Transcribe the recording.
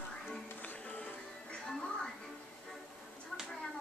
Come on. Don't